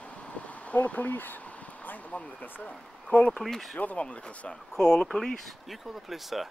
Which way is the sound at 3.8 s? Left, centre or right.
Left.